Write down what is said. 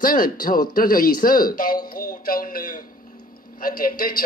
Txeeb lawm 68 xwb. Tau hu rau nws hais tias teb chaws.